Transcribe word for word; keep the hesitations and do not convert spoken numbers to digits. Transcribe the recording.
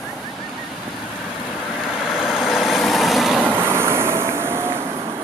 (no speech)